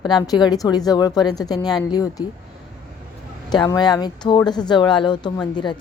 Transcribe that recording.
पण आमची गाडी थोडी जवळपर्यंत त्यांनी आणली होती, त्यामुळे आम्ही थोडंसं जवळ आलो होतो मंदिराच्या.